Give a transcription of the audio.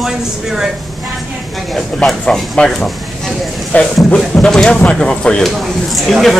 Join the spirit. Microphone, microphone. No, we have a microphone for you. You can give her.